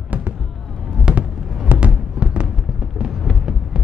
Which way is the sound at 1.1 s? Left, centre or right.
Right.